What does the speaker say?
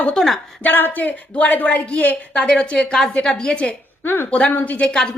হতো না, যারা হচ্ছে দুয়ারে দুয়ারে গিয়ে তাদের হচ্ছে কাজ যেটা দিয়েছে, প্রধানমন্ত্রী যে কাজগুলো।